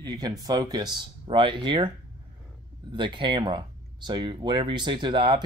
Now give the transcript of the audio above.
You can focus right here the camera. So whatever you see through the